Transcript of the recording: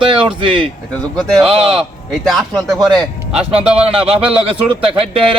উঠছি। এটা যোগ্যতা। হ্যাঁ। এইটা আসমানতে পরে। আসমান তো পারে না, বাপের লগে ছুড়তে খাইতে।